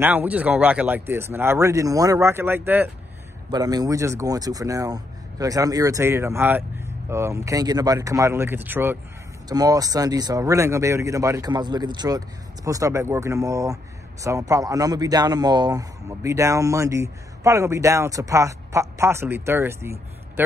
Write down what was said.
Now we just gonna rock it like this, man. I really didn't want to rock it like that, but I mean, we just going to for now. Like I said, I'm irritated, I'm hot. Can't get nobody to come out and look at the truck. Tomorrow's Sunday, so I really ain't gonna be able to get nobody to come out to look at the truck. It's supposed to start back working tomorrow. So I know I'm gonna be down tomorrow. I'm gonna be down Monday. Probably gonna be down to possibly Thursday.